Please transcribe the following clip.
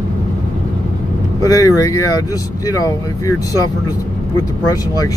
But at any rate, yeah, just, you know, if you're suffering with depression like